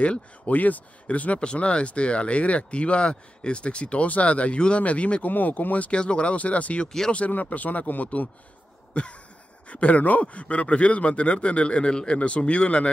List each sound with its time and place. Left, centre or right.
0.0 s speech: left
5.3 s speech: left
5.9 s speech: centre
8.9 s a sound: left
9.7 s speech: left